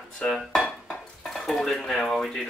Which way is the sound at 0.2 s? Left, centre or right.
Left.